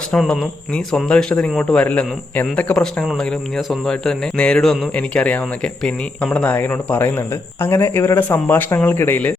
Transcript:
പ്രശ്നമുണ്ടെന്നും നീ സ്വന്തം ഇഷ്ടത്തിന് ഇങ്ങോട്ട് വരില്ലെന്നും എന്തൊക്കെ പ്രശ്നങ്ങളുണ്ടെങ്കിലും നീ അത് സ്വന്തമായിട്ട് തന്നെ നേരിടുമെന്നും എനിക്കറിയാമെന്നൊക്കെ പെന്നി നമ്മുടെ നായകനോട് പറയുന്നുണ്ട്. അങ്ങനെ ഇവരുടെ സംഭാഷണങ്ങൾക്കിടയിൽ